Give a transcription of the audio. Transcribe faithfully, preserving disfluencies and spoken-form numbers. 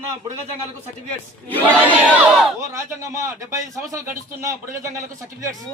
బుడగ జంగాలకు సర్టిఫికేట్స్. ఓ రాజ్యాంగమా, డెబ్బై ఐదు సంవత్సరాలు గడుస్తున్న బుడగ జంగాలకు సర్టిఫికేట్స్.